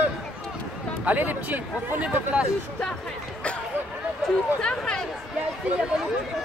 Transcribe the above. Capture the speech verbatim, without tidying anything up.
Allez les petits, reprenez vos places. Tu t'arrêtes. Tu t'arrêtes.